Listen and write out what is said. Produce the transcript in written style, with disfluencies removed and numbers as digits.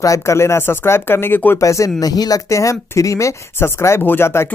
कर लेना है। सब्सक्राइब करने के कोई पैसे नहीं लगते हैं, फ्री में सब्सक्राइब हो जाता है।